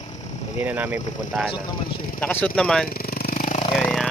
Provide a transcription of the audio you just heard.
Hindi na namin pupuntahan. Nakasuit naman siya. Nakasuit naman. Yun.